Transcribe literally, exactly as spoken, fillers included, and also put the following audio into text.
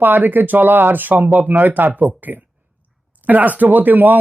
পা রেখে চলা আর সম্ভব নয় তার পক্ষে। রাষ্ট্রপতি।